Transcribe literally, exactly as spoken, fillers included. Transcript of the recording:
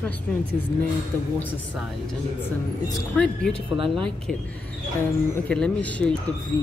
Restaurant is near the waterside and it's um, it's quite beautiful. I like it. Um, okay, let me show you the view.